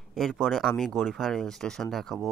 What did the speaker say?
এরপরে আমি Garifa rail station দেখাবো।